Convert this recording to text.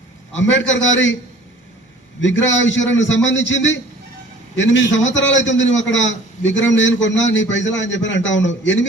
అంబేద్కర్ గారి విగ్రహావిష్కరణకు సంబంధించింది 8 సంవత్సరాలు అవుతుంది. నువ్వు అక్కడ విగ్రహం నేను కొన్నా నీ పైసలా అని చెప్పి అంటా ఉన్నావు. 8.